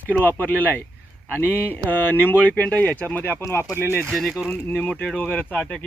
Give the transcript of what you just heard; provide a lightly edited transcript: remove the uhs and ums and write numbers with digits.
Kilo वापरलेला आहे आणि निंबोळी पेंड याच्यामध्ये आपण वापरलेले आहेत, जेणेकरून निमोटेड वगैरेचा अटॅक.